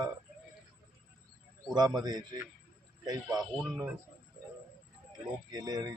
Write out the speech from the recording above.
पुरामध्ये जे काही वाहून लोक गेले आणि.